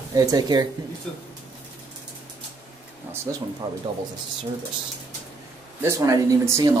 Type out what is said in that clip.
Hey, take care. You too. Oh, so this one probably doubles as a service. This one I didn't even see in the